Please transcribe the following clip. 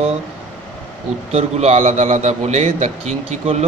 উত্তরগুলো আলাদা আলাদা বলে the king কী করলো?